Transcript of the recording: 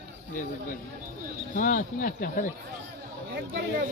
হ্যাঁ, তুমি একটা।